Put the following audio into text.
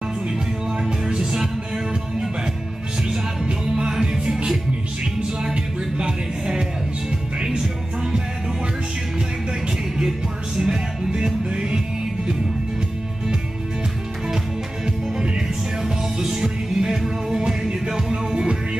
When you feel like there's a sign there on your back says, "I don't mind if you kick me." Seems like everybody has. Things go from bad to worse. You think they can't get worse than that, and then they do. You step off the straight and narrow and you don't know where you